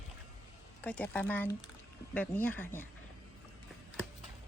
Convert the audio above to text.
ก็จะประมาณ แบบนี้ค่ะเนี่ย